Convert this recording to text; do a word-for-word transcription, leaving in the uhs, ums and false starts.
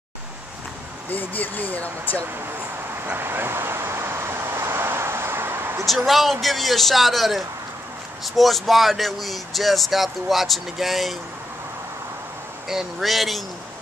Then get me and I'm gonna tell him it will. All right. Did Jerome give you a shot of the sports bar that we just got through watching the game in Reading?